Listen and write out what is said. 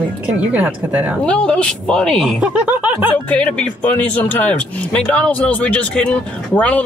You're gonna have to cut that out. No, that was funny. It's okay to be funny sometimes. McDonald's knows we're just kidding. Ronald.